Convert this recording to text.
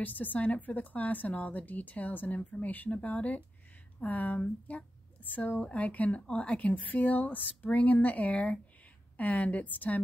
To sign up for the class and all the details and information about it. Yeah, so I can feel spring in the air, and it's time.